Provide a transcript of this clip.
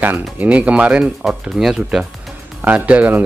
Ini kemarin ordernya sudah ada kalau.